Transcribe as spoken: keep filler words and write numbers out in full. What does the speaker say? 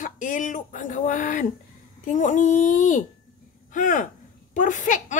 Elok kawan-kawan. Tengok ni. Ha, perfect.